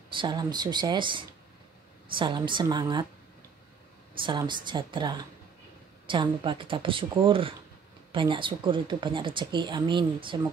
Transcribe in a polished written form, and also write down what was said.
Salam sukses, salam semangat, salam sejahtera. Jangan lupa kita bersyukur. Banyak syukur itu banyak rezeki. Amin. Semoga.